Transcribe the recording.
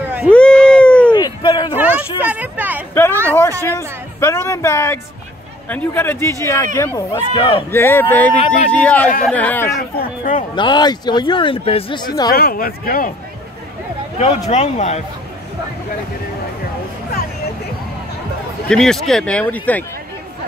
Woo! It's better than horseshoes. Said it best. Better than horseshoes. Better than bags. And you got a DJI gimbal. Let's go. Yeah, baby. DJI's in the house. Nice. Well, you're in the business, you know. Let's go. Go drone life. Give me your skip, man. What do you think?